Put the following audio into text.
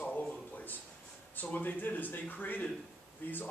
all over the place. So what they did is they created these